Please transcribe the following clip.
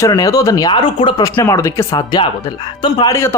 ಅದು ಅದನ್ನು ಯಾರೂ ಕೂಡ ಪ್ರಶ್ನೆ ಮಾಡೋದಕ್ಕೆ ಸಾಧ್ಯ ಆಗೋದಿಲ್ಲ. ತಮ್ಮ ಪಾಡಿಗೆ.